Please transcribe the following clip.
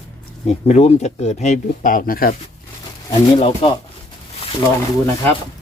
นี่ไม่รู้มันจะเกิดให้หรือเปล่านะครับ อันนี้เราก็ ลองดูนะครับ